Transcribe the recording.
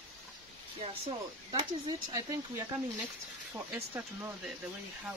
Yeah, so that is it. I think we are coming next for Esther to know the way how.